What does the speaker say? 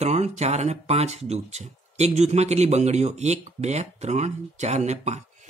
3, 4 અને 5 જૂથ છે. એક જૂથમાં કેટલી બંગડીઓ? 1, 2, 3, 4 ને 5.